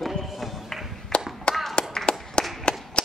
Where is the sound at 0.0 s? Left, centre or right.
Centre.